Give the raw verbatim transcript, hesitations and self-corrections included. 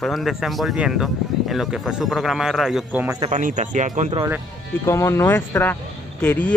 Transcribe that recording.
Fueron desenvolviendo en lo que fue su programa de radio, cómo este panita hacía controles y cómo nuestra querida